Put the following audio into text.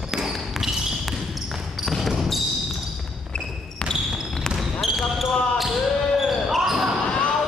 ナイスバックドア。